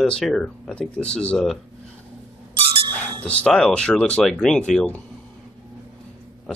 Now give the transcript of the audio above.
This here, I think this is the style sure looks like Greenfield. I